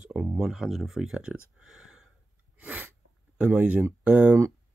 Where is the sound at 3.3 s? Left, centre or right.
Right.